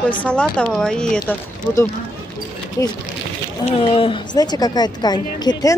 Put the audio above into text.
Салатового и этот буду. И, знаете, какая ткань? Кетен.